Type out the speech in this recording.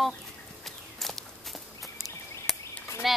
Ne.